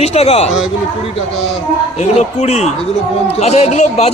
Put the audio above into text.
30 টাকা। হ্যাঁ, এগুলো 20 টাকা। এগুলো 20। এগুলো 50। আচ্ছা, এগুলো।